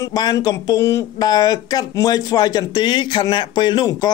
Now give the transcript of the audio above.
បានកំពុងដើរកាត់មែកស្វាយចន្ទីខណៈពេលនោះក៏